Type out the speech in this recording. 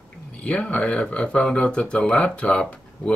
Yeah, I found out that the laptop